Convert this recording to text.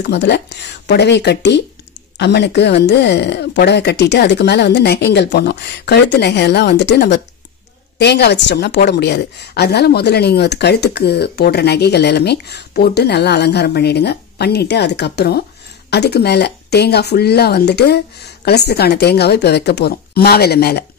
முதல்ல புடவையை கட்டி அம்மனுக்கு வந்து புடவை கட்டிட்டு அதுக்கு மேலே வந்து நகைகள் போடணும். கழுத்து நகையெல்லாம் வந்துட்டு நம்ம தேங்காய் வச்சிட்டோம்னா போட முடியாது. அதனால முதல்ல நீங்கள் கழுத்துக்கு போடுற நகைகள் எல்லாமே போட்டு நல்லா அலங்காரம் பண்ணிடுங்க. பண்ணிட்டு அதுக்கப்புறம் அதுக்கு மேலே தேங்காய் ஃபுல்லாக வந்துட்டு கலசத்துக்கான தேங்காவை இப்போ வைக்க போகிறோம் மாவிலை மேலே.